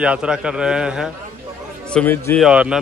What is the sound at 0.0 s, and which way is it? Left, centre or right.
A man's voice, centre.